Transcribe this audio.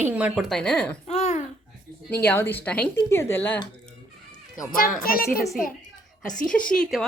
ಹಿಂಗೆ ಮಾಡ್ಕೊಡ್ತಾಯಿನ? ನಿಂಗೆ ಯಾವ್ದು ಇಷ್ಟ? ಹೆಂಗೆ ತಿಂತೀಯ ಅದೆಲ್ಲ? ಅಮ್ಮ, ಹಸಿ ಹಸಿ ಹಸಿ ಹಸಿ ಐತೆವಾ.